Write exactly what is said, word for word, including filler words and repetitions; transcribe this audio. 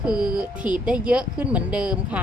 คือถีบได้เยอะขึ้นเหมือนเดิมค่ะ